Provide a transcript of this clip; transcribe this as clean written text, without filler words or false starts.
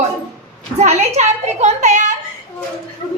झाले चार त्रिकोण तयार.